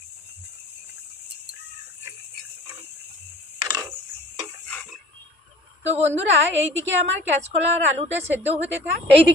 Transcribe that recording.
তো বন্ধুরা, এইদিকে আমার কাঁচকলা আর আলুটা সেদ্ধ হতে থাক, এইদিকে।